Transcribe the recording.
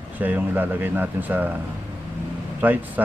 Siya yung ilalagay natin sa right side.